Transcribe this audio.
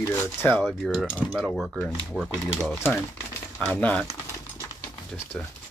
To tell if you're a metal worker and work with these all the time. I'm not. Just to